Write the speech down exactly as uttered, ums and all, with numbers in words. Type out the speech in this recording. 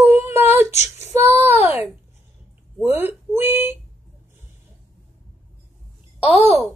Much fun, weren't we? Oh.